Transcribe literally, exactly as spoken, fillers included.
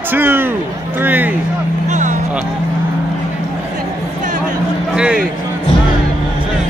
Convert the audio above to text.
Two, three, uh, eight, nine, ten.